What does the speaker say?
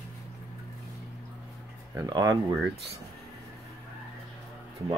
And onwards to my